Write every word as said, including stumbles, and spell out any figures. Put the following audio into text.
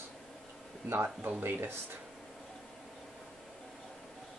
Not the latest.